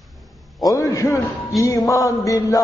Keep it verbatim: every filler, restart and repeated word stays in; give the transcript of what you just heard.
Onun için iman billah.